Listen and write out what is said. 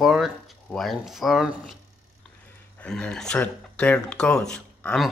For it, wait for it, and then so there it goes. I'm